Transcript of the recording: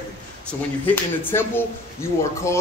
So when you hit in the temple, you are causing